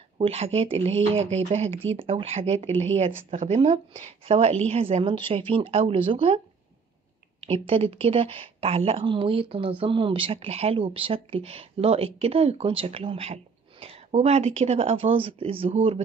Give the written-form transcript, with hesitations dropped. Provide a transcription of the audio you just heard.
والحاجات اللي هي جايباها جديد أو الحاجات اللي هي هتستخدمها سواء ليها زي ما أنتم شايفين أو لزوجها. ابتدت كده تعلقهم وتنظمهم بشكل حلو وبشكل لائق كده ويكون شكلهم حلو. وبعد كده بقى فازة الزهور.